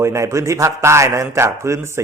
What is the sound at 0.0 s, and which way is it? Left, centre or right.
A man's voice, right.